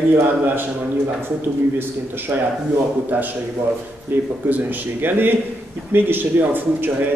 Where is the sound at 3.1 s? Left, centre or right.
Right.